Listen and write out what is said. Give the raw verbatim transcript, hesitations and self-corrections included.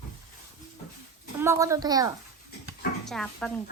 안 먹어도 돼요. 제 아빠입니다.